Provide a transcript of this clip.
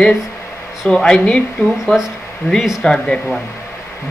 So I need to first restart that one.